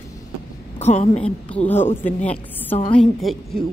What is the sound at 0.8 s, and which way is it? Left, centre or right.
Speech, left.